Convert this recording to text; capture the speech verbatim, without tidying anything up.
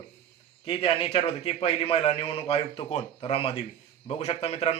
की त्यांनी विचारलं होतं की पहिली महिला निवडणूक आयुक्त कोण? तर रमादेवी. बघू शकता मित्रांनो.